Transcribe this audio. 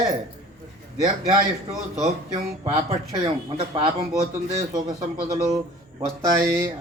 దీర్ఘాయుష్టు, సౌఖ్యం, పాపక్షయం అంటే పాపం పోతుంది, సుఖ సంపదలు వస్తాయి.